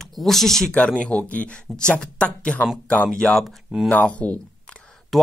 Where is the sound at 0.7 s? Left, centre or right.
Centre.